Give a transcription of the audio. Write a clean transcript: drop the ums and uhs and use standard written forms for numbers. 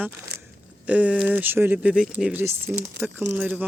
Şöyle bebek nevresim takımları var.